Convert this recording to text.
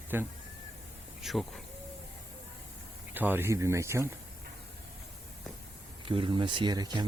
Gerçekten çok tarihi bir mekan. Görülmesi gereken.